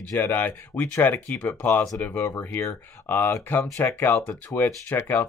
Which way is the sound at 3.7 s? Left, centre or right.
Left.